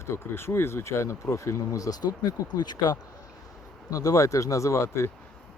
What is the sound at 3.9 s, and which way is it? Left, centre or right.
Speech, left.